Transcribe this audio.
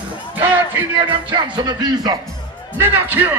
13 years them cancel my visa. Me not care.